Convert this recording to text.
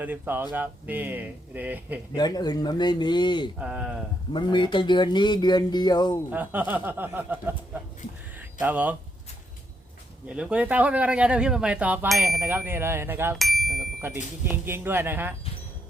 อน12ครับ นี่นี่ เดือนอื่นมันไม่มี เออ มันมีแต่เดือนนี้เดือนเดียว ครับผม อย่าลืมกดติดตามเพื่อเป็นกำลังใจให้พี่ใหม่ๆต่อไปนะครับนี่เลยนะครับแล้วก็กระดิ่งกิ้งๆด้วยนะฮะ